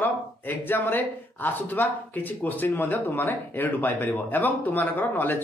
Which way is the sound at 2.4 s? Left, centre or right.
Left.